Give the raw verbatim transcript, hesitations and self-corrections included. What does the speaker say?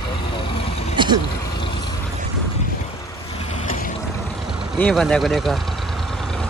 ये बंदे को देखो।